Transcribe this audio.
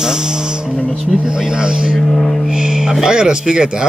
Huh? I got no speaker. Oh, you don't have a speaker? I got a speaker at the house.